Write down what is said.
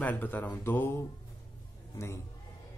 बात बता रहा हूँ, दो नहीं।